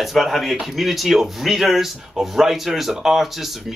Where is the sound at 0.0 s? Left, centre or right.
Centre.